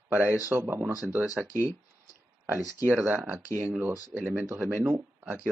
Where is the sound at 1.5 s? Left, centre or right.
Left.